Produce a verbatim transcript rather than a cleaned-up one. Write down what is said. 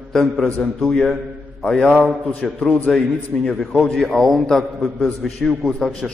Ten prezentuje, a ja tu się trudzę i nic mi nie wychodzi, a on tak bez wysiłku tak się.